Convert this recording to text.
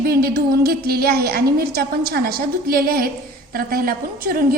भेंडी धुवून घेतलेली आहे आणि मिरच्या पण छान अशा धुतलेल्या आहेत. तर आता ह्याला आपण चिरून घेऊ.